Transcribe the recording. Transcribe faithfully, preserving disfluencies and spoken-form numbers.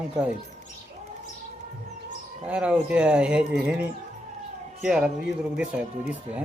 काय काय राव, त्या ह्याचे ह्यानी चेहरा इद्रुक दिसाय तो दिसतोय.